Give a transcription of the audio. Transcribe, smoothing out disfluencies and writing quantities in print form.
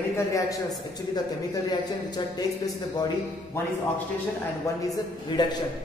Chemical reactions, actually the chemical reaction which are takes place in the body, one is oxidation and one is reduction.